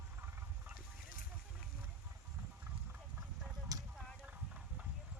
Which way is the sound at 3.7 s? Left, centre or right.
Right.